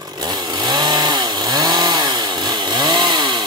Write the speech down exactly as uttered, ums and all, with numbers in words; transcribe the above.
(no speech)